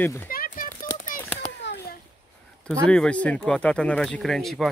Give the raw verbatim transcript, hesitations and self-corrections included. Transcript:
Ryby. Tata, tutaj są moje. To zrywaj, synku, a tata na razie kręci. Patrz.